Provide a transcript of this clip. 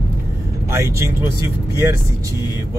Aici inclusiv piersicii.